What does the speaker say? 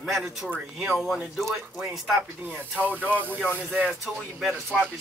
Mandatory. He don't want to do it, we ain't stop it then. Told dog we on his ass too, he better swap his.